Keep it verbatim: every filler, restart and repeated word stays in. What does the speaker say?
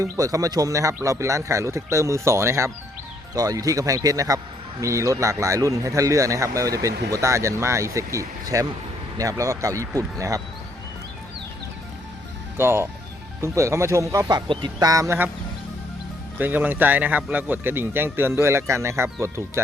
เพิ่งเปิดเข้ามาชมนะครับ เราเป็นร้านขายรถแทรกเตอร์มือสองนะครับ ก็อยู่ที่กำแพงเพชรนะครับ มีรถหลากหลายรุ่นให้ท่านเลือกนะครับ ไม่ว่าจะเป็นคูโบต้ายันมาอิเซกิแชมป์นะครับ แล้วก็เก่าญี่ปุ่นนะครับ ก็เพิ่งเปิดเข้ามาชมก็ฝากกดติดตามนะครับ เป็นกำลังใจนะครับ แล้วกดกระดิ่งแจ้งเตือนด้วยแล้วกันนะครับ กดถูกใจ